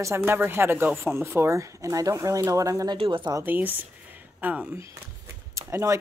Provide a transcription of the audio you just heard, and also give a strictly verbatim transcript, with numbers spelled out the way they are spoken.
I've never had a GoFoam before, and I don't really know what I'm gonna do with all these. Um, I know I